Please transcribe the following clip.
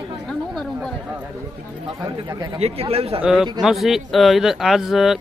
मावशी, इथं आज.